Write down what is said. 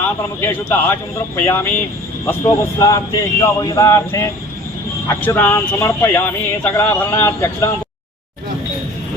ముఖే శుద్ధ ఆచం సమర్పయామి. వస్త్రోపస్త్రార్థే యజ్ఞోపవీతార్థే అక్షతాన్ సమర్పయామి. సకలాభరణార్థే అక్షతాన్.